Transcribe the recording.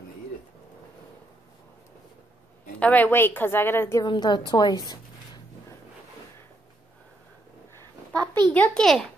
Gonna eat it. All right, wait, because I got to give him the toys. Papi, look it.